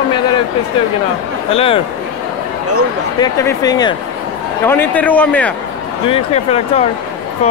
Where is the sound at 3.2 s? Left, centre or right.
Centre.